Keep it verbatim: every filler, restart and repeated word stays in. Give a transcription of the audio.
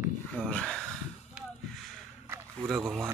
और पूरा घुमा।